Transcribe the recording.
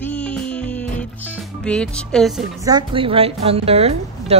Beach. Beach is exactly right under the